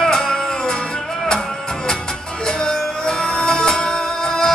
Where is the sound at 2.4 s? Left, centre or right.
Centre.